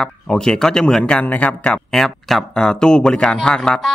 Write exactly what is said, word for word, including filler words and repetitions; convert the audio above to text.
โอเค ก็จะเหมือนกันนะครับกับแอปกับตู้บริการภาครัฐ